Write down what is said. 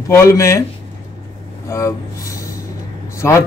सुपौल में 7